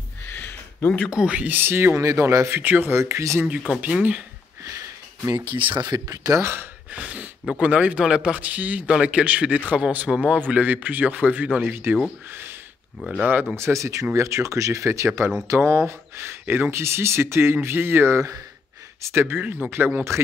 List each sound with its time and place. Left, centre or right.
0.3 s a sound: left
1.0 s a man's voice: centre; by 1.9 s right
2.0 s speech: right
2.6 s a man's voice: right
3.0 s speech: right
3.8 s a man's voice: right
4.6 s sniff: right
5.8 s speech: right
6.4 s speech: right
6.9 s a man's voice: right
13.2 s a man's voice: right
13.6 s a man's voice: right